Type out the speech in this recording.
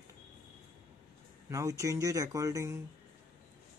Now change it according.